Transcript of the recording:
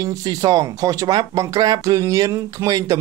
ងស៊ីសងខុសច្បាប់ បង្ក្រាបគ្រឿងញៀនក្មេងទំ